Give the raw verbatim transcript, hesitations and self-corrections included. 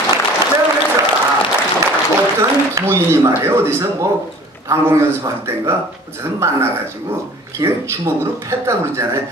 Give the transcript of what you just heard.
내가 그래서 아, 어떤 부인이 말이에요. 어디서 뭐 방공 연습할 땐가 어디서 만나가지고 그냥 주먹으로 팼다고 그러잖아요.